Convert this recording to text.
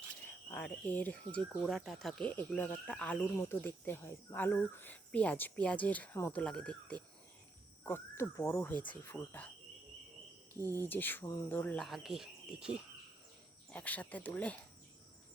আর এর যে গোড়াটা থাকে এগুলো এক একটা আলুর মতো দেখতে হয়, আলু পেঁয়াজের মতো লাগে দেখতে। কত বড় হয়েছে এই ফুলটা, কি যে সুন্দর লাগে। দেখি একসাথে তুলে।